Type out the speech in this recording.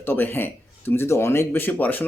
তবে হ্যাঁ, তুমি যদি অনেক বেশি পড়াশোনা